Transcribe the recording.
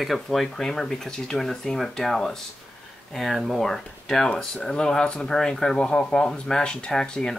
Pick up Floyd Cramer because he's doing the theme of Dallas and more. Dallas, A Little House on the Prairie, Incredible Hulk, Walton's, MASH, and Taxi, and